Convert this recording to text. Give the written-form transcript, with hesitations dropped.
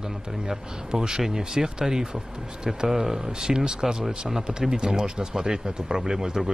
Например, повышение всех тарифов. То есть это сильно сказывается на потребителях. Но можно смотреть на эту проблему с другой